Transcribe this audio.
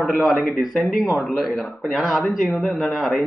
ഓർഡറിലോ അല്ലെങ്കിൽ ഡിസെൻഡിങ് ഓർഡറിലോ എഴുതണം. അപ്പൊ ഞാൻ ആദ്യം ചെയ്യുന്നത് എന്താണ്? അറേഞ്ച്.